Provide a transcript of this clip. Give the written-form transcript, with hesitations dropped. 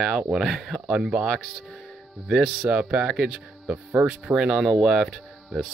Out when I unboxed this package, the first print on the left, the